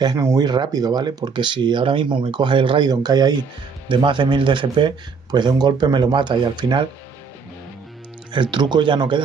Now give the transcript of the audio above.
Es en huir rápido, ¿vale? Porque si ahora mismo me coge el Rhydon que hay ahí de más de 1000 DCP, pues de un golpe me lo mata y al final el truco ya no queda.